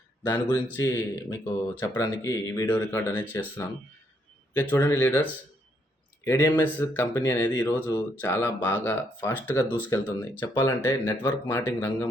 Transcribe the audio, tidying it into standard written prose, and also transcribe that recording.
దాని గురించి మీకు చెప్పడానికి ఈ వీడియో రికార్డ్ అనేది చేస్తున్నాను. ఓకే, చూడండి leaders, ADMS company అనేది ఈరోజు చాలా బాగా ఫాస్ట్గా దూసుకెళ్తుంది. చెప్పాలంటే నెట్వర్క్ మార్కెటింగ్ రంగం.